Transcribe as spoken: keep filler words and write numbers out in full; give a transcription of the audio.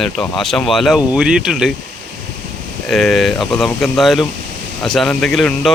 കേട്ടോ. ആശാൻ വല ഊരിയിട്ടുണ്ട്. അപ്പോൾ നമുക്കെന്തായാലും ആശാൻ എന്തെങ്കിലും ഉണ്ടോ?